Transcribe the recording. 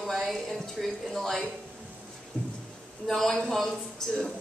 The way and the truth and the life. No one comes to